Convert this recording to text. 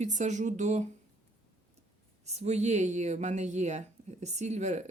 Підсажу до своєї, в мене є Silver.